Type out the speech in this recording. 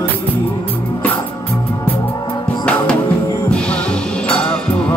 'Cause I'm only human after all.